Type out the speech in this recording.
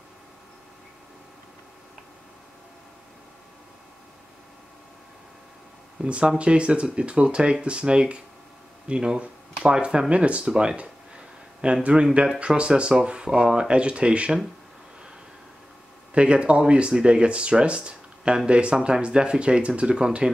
In some cases it will take the snake, 5-10 minutes to bite. And during that process of agitation, obviously they get stressed, and they sometimes defecate into the container.